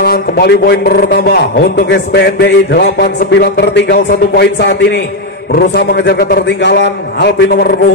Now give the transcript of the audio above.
Kembali poin bertambah untuk SPNBI 8-9, tertinggal 1 poin saat ini. Berusaha mengejar ketertinggalan Alpin nomor.